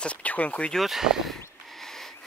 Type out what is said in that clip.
Процесс потихоньку идет.